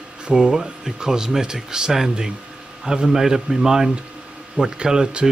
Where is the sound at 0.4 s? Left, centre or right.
Centre.